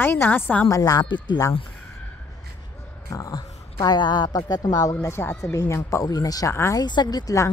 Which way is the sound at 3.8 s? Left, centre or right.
Left.